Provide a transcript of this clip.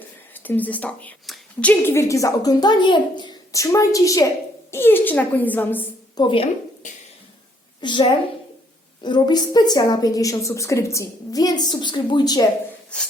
W tym zestawie. Dzięki wielkie za oglądanie. Trzymajcie się i jeszcze na koniec Wam powiem, że robię specjal na 50 subskrypcji, więc subskrybujcie.